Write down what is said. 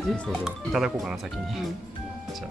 そうそう。いただこうかな、先に。じゃあ。